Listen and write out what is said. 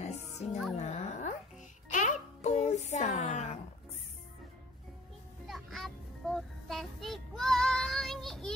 Sing along Apple Songs. The apple that is growing.